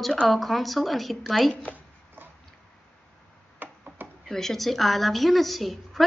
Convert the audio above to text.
To our console and hit play. And we should say I love Unity.